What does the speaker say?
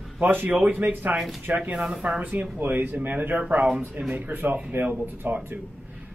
Plus, she always makes time to check in on the pharmacy employees and manage our problems and make herself available to talk to.